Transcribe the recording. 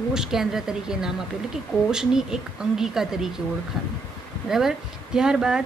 કોષ કેન્દ્ર તરીકે નામ આપ્યું, એટલે કે કોષની એક અંગિકા તરીકે ઓળખાવી, બરાબર? ત્યારબાદ.